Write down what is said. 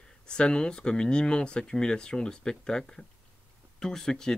S'annonce comme une immense accumulation de spectacles, tout ce qui est.